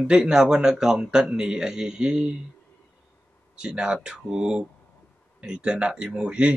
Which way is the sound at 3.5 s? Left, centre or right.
Centre.